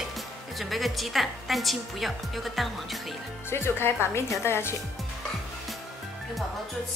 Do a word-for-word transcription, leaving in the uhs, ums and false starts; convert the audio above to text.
再准备个鸡蛋，蛋清不要，要个蛋黄就可以了。水煮开，把面条倒下去。给宝宝做。